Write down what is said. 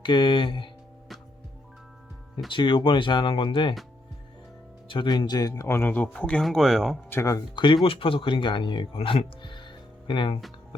개 지금 요번에 제안한 건데 저도 이제 어느 정도 포기한 거예요. 제가 그리고 싶어서 그린 게 아니에요. 이거는 그냥.